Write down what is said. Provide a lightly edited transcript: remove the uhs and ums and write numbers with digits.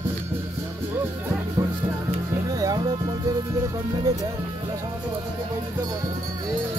यहाँबाट पल्टेर बिचरा गर्ने।